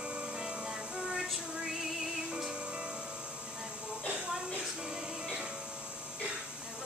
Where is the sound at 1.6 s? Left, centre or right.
Centre.